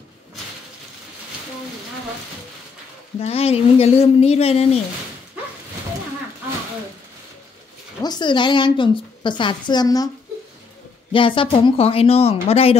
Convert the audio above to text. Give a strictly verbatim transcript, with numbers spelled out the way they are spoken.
ได้นี่มึงอย่าลืมอันนี้ด้วยนะนี่ ไม่ยังอ่ะอ๋อเออ โอ้ซื้อหลายงานจนประสาทเสื่อมเนาะ ยาสระผมของไอ้น้องบ่ได้。